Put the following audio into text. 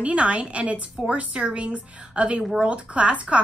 And it's 4 servings of a world-class